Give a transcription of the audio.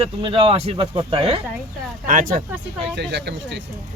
তোমরাও আশীর্বাদ করতে হয়, হ্যাঁ? আচ্ছা। একটা মিষ্টি।